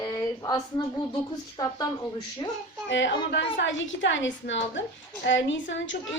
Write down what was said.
Aslında bu 9 kitaptan oluşuyor. Ama ben sadece 2 tanesini aldım. Nisan'ın çok